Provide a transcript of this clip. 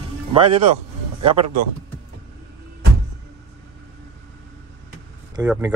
भाई दे दो, यहाँ पर रख दो। तो ये अपनी।